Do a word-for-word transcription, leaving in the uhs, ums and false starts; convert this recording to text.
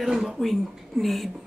Item, but we need.